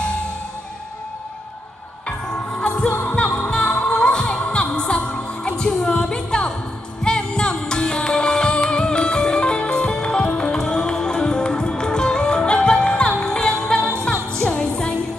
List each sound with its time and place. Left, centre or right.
2.9 s music: left
3.5 s music: centre